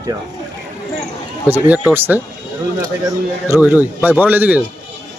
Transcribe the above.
ওই যে ওই একটা উঠছে রুই রুই। ভাই বড় লেগে।